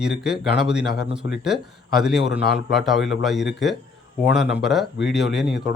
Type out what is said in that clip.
இருக்குது. கணபதி நகர்னு சொல்லிட்டு அதுலேயும் ஒரு 4 பிளாட் அவைலபிளாக இருக்குது. ஓனர் நம்பரை வீடியோலேயே நீங்கள் தொடர்பு.